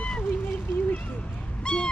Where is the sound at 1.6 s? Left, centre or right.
Left.